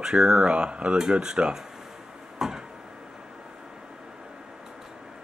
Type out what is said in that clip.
Here of the good stuff.